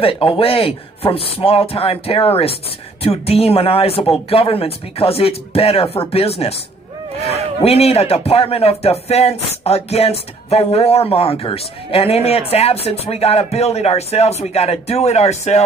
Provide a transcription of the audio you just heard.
Away from small-time terrorists to demonizable governments because it's better for business. We need a Department of Defense against the warmongers. And in its absence, we got to build it ourselves. We got to do it ourselves.